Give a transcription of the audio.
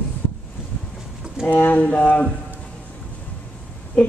And it